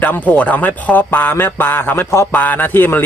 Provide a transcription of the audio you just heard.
ดำโผล่ทำให้พ่อปลาแม่ปลาทำให้พ่อปลานะที่มัน